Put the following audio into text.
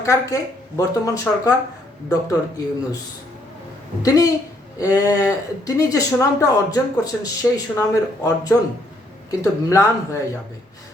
সরকারকে, বর্তমান সরকার ডক্টর ইউনূস, তিনি যে সুনামটা অর্জন করছেন সেই সুনামের অর্জন কিন্তু ম্লান হয়ে যাবে।